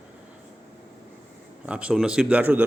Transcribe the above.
આપ સૌ નસીબદાર છો.